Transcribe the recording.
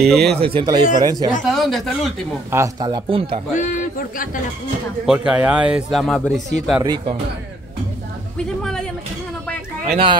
Sí, se siente la diferencia. ¿Y hasta dónde? ¿Hasta el último? Hasta la punta. Porque hasta la punta. Porque allá es la más brisita rico. Cuidemos a la Diana que no nos vaya a caer. Hay nada.